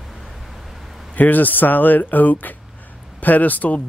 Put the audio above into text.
Here's a solid oak pedestal